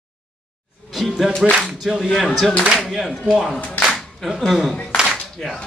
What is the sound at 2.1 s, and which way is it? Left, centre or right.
Speech, centre.